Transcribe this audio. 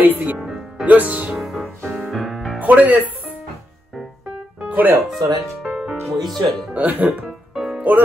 りすぎ。よし。これです。これを。それ。もう一緒やで。俺。